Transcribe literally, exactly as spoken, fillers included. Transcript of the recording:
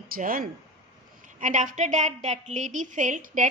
Done. And after that, that lady felt that.